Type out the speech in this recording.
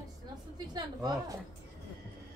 Nasıl Diclendi bu?